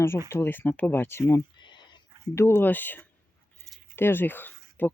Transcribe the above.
Жовтолисна, побачимо. Дуглас теж їх.